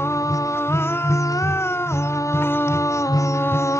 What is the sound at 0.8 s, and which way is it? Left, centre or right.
Music, left.